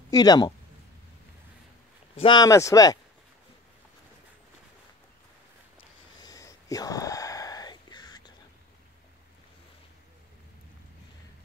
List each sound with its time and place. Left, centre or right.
0.1 s speech: centre
2.1 s speech: centre
6.2 s a sound: centre